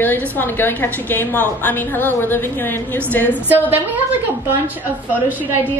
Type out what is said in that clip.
Really just want to go and catch a game while, I mean, hello, we're living here in Houston. So then we have like a bunch of photo shoot ideas.